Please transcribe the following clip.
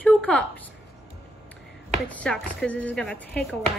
2 cups. Which sucks because this is gonna take a while.